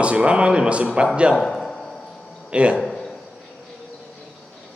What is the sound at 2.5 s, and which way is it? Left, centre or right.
Speech, right.